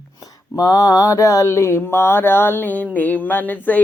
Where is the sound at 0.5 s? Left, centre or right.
Left.